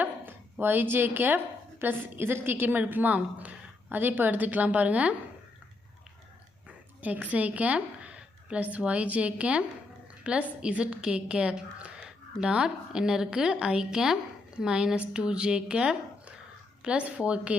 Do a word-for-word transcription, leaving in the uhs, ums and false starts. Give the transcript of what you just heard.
YJ cap plus Z K cap எடுப்போமா? அதே இப்போ எடுத்துக்கலாம் பாருங்கள். Xi cap plus yj cap plus z k cap dot என்ன இருக்குது? I cap minus two j cap plus four k.